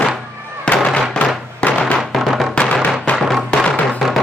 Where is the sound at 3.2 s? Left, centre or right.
Centre.